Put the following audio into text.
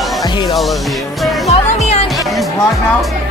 I hate all of you. Follow me on. You vlog now?